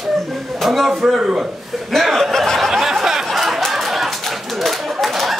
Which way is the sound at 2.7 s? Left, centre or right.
Centre.